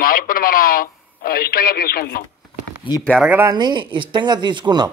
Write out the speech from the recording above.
మార్పుని మనం ఇష్టంగా తీసుకుంటున్నాం. ఈ పెరగడాన్ని ఇష్టంగా తీసుకున్నాం.